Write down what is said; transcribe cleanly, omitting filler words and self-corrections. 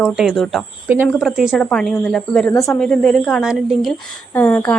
Out ചെയ്തു കേട്ടോ. പിന്നെ നമുക്ക് പ്രത്യേകിച്ച് അവിടെ പണിയൊന്നുമില്ല. അപ്പോൾ വരുന്ന സമയത്ത് എന്തെങ്കിലും കാണാനുണ്ടെങ്കിൽ.